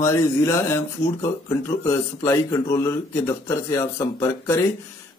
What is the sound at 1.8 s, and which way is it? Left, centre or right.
Speech, centre.